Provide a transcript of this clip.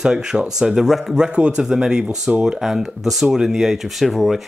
Oakeshott. So the Records of the Medieval Sword and The Sword in the Age of Chivalry.